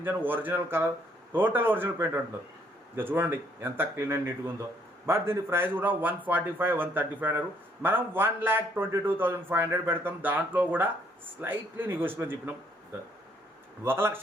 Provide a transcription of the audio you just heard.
Engine, original colour, total original paint అంటున్నారు. ఇక చూడండి ఎంత క్లీన్ అండ్ నీట్గా ఉందో. బట్ దీని ప్రైస్ కూడా 145, 135 అన్నారు. మనం 1,22,500 పెడతాం. దాంట్లో కూడా స్లైట్లీ నెగోషియబుల్ అని చెప్పినాం. 1 లక్ష.